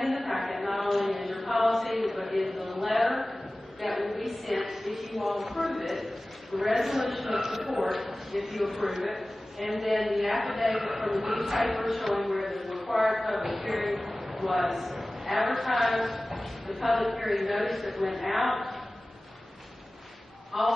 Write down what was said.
In the packet, not only is your policy, but is the letter that will be sent if you all approve it, the resolution of support if you approve it, and then the affidavit from the newspaper showing where the required public hearing was advertised, the public hearing notice that went out.